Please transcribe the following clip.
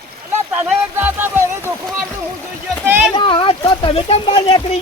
અલા, તને એક દાતા ભાઈ ધોકું મારતું હું જોઈ ગયો તે. અલા, હા તો તમે કેમ બહાર નીકળી?